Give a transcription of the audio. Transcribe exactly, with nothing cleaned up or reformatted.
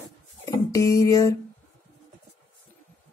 Anterior.